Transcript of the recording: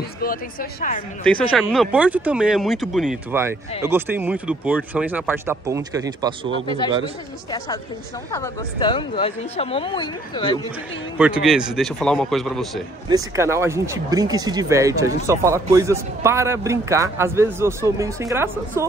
Lisboa tem seu charme, não Tem seu charme. Não, Porto também é muito bonito, vai. É. Eu gostei muito do Porto, principalmente na parte da ponte que a gente passou, alguns lugares. Apesar de muita gente ter achado que a gente não tava gostando, a gente amou muito, é muito lindo. Portugueses, deixa eu falar uma coisa pra você. Nesse canal a gente brinca e se diverte, a gente só fala coisas para brincar. Às vezes eu sou meio sem graça, sou.